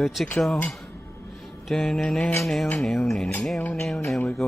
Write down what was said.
Vertical. We go.